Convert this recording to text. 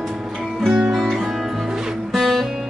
(no speech)